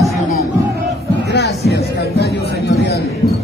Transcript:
Nacional. Gracias, Cangallo Señorial.